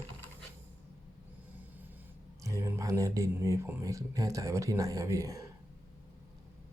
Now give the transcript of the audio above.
นี่เป็นพระเนื้อดินพี่ผมไม่แน่ใจว่าที่ไหนครับพี่